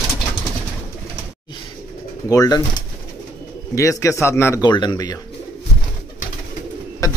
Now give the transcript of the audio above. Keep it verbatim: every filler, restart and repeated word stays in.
Golden, ये इसके साथ नर गोल्डन भैया।